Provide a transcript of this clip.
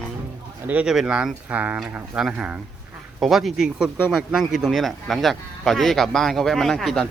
อันนี้ก็จะเป็นร้านค้านะครับ ร้านอาหาร ค่ะ ผมว่าจริงๆ คนก็มานั่งกินตรงนี้แหละ หลังจากก่อนที่จะกลับบ้านก็แวะมานั่งกินตอน